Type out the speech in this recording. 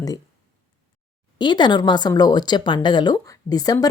ఈ ధనుర్మాసంలో వచ్చే పండగలు డిసెంబర్.